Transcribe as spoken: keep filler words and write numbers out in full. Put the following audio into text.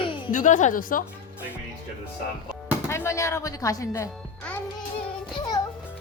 누가 사줬어? I think we need to go to the sand 할머니 할아버지 가신대. 아니, 태우.